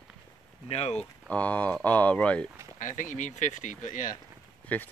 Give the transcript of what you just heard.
No. Ah, right. I think you mean 50, but yeah. 50.